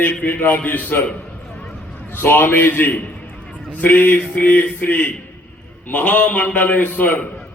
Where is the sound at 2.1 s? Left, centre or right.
Left.